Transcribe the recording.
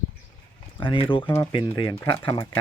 อันนี้รู้แค่ว่าเป็นเหรียญพระธรรมก